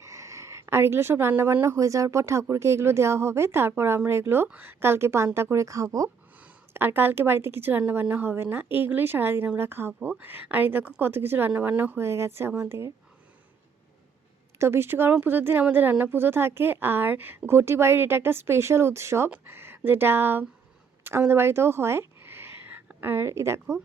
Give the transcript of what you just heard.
আর এগুলো সব রান্নাবান্না হয়ে যাওয়ার পর ঠাকুরকে এগুলো দেওয়া হবে, তারপর আমরা এগুলো কালকে পান্তা করে খাবো। আর কালকে বাড়িতে কিছু রান্নাবান্না হবে না, এইগুলোই সারাদিন আমরা খাবো। আর এই দেখো কত কিছু রান্নাবান্না হয়ে গেছে আমাদের। তো বিশ্বকর্মা পুজোর দিন আমাদের রান্না পুজো থাকে। আর ঘটি বাড়ির এটা একটা স্পেশাল উৎসব, যেটা আমাদের বাড়িতেও হয়। আর এই দেখো।